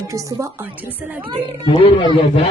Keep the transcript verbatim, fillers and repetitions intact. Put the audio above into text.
Rajyotsava ಆಚರಿಸಲಾಗಿದೆ. ಊರಿನವ್ರಿಗೆ.